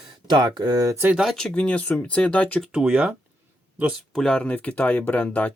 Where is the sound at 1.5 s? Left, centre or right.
Left.